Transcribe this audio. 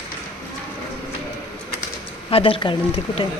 आधार card आणि ते कुठे आहे?